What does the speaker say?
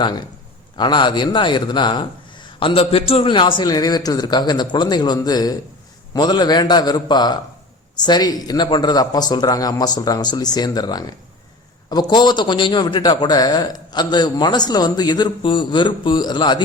ஆனால் அது என்ன ஆகிருதுன்னா, அந்த பெற்றோர்களின் ஆசைகளை நிறைவேற்றுவதற்காக இந்த குழந்தைகள் வந்து முதல்ல வேண்டாம் வெறுப்பா, சரி என்ன பண்ணுறது, அப்பா சொல்கிறாங்க அம்மா சொல்கிறாங்கன்னு சொல்லி சேர்ந்துடுறாங்க. அப்போ கோவத்தை கொஞ்சம் கொஞ்சமாக விட்டுட்டா கூட அந்த மனசில் வந்து எதிர்ப்பு வெறுப்பு அதெல்லாம் அதிக.